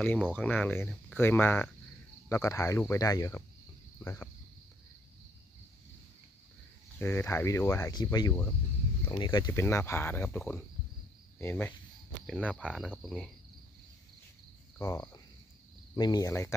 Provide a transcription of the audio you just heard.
ทะเลหมอกข้างหน้าเลยนะเคยมา แล้วก็ถ่ายรูปไว้ได้อยู่ครับ นะครับ ถ่ายวิดีโอถ่ายคลิปไว้อยู่ครับ ตรงนี้ก็จะเป็นหน้าผานะครับ ทุกคน เห็นไหมเป็นหน้าผานะครับ ตรงนี้ ก็ ไม่มีอะไรกั้น